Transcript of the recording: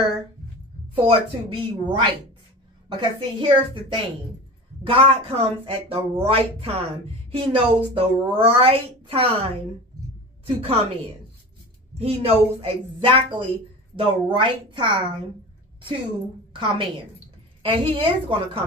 For it to be right. Because see, here's the thing. God comes at the right time. He knows the right time to come in. He knows exactly the right time to come in. And he is going to come.